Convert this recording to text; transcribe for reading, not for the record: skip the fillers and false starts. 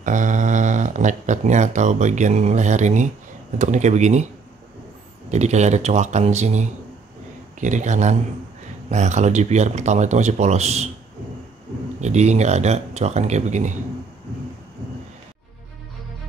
Neck padnya atau bagian leher ini bentuknya kayak begini. Jadi kayak ada coakan di sini, kiri kanan. Nah, kalau GPR pertama itu masih polos, jadi nggak ada coakan kayak begini.